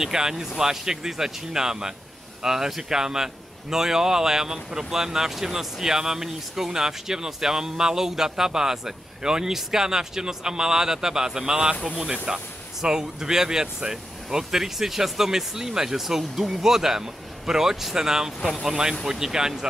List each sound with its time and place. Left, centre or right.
0.0 s speech: centre